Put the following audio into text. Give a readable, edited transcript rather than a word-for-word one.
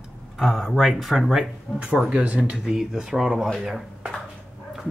Right in front, right before it goes into the throttle body there.